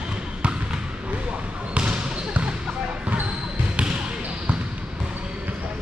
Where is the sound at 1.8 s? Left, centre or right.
Right.